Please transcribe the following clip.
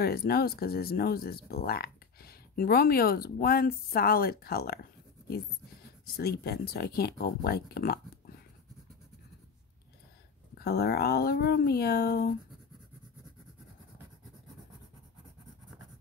His nose because his nose is black. And Romeo is one solid color. He's sleeping, so I can't go wake him up. Color all of Romeo.